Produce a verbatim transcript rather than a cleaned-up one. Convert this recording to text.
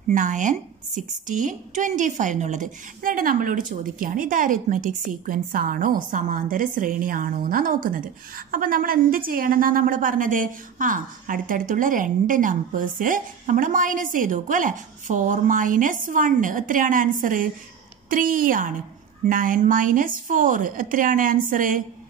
Nine, sixteen, twenty five എന്നുള്ളത്. എന്നിട്ട് നമ്മളോട് ചോദിക്കുകയാണ്, ഇത് അരിത്മെറ്റിക് സീക്വൻസ് ആണോ സമാന്തര ശ്രേണിയാണോ എന്നാണ് നോക്കുന്നത്. അപ്പം നമ്മൾ എന്ത് ചെയ്യണമെന്നാണ് നമ്മൾ പറഞ്ഞത്? ആ അടുത്തടുത്തുള്ള രണ്ട് നമ്പേഴ്സ് നമ്മൾ മൈനസ് ചെയ്ത് നോക്കും അല്ലേ? Four minus one എത്രയാണ് ആൻസർ? ത്രീ ആണ്. Nine minus four എത്രയാണ് ആൻസർ?